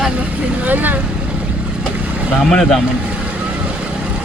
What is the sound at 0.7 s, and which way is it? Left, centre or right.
Speech, right.